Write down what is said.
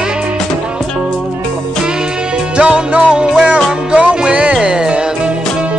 Don't know where I'm going.